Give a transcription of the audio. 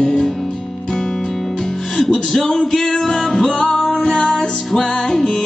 Well, don't give up on us quite.